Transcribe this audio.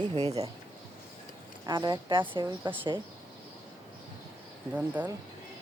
হয়ে যায়। আরও একটা আছে ওই পাশে ধুন্দল।